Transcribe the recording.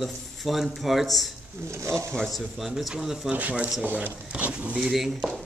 The fun parts, all parts are fun, but it's one of the fun parts of our meeting.